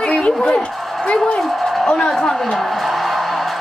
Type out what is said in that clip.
Rewind. Rewind. Oh no, I can't rewind.